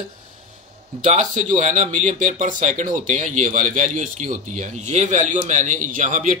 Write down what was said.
10 जो है ना मिली एम्पेयर पर सेकंड होते हैं, ये वाले वैल्यू इसकी होती है। ये वैल्यू मैंने यहाँ भी।